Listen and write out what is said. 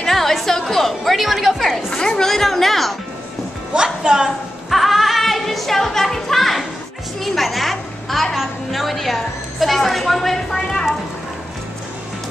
No, it's so cool. Where do you want to go first? I really don't know. What the? I just traveled back in time. What does she mean by that? I have no idea. But there's only one way to find out.